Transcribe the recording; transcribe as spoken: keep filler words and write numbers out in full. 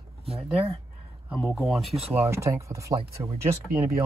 Right there. And we'll go on fuselage tank for the flight. So we're just going to be